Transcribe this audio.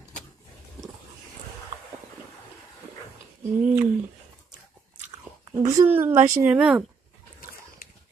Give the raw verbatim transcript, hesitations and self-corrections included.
음, 무슨 맛이냐면.